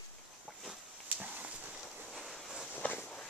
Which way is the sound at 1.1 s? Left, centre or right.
Right.